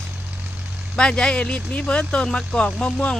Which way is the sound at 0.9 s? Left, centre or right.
Centre.